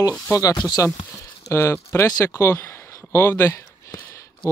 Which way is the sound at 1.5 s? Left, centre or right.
Left.